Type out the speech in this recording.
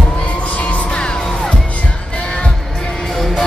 When she smiles, shut down.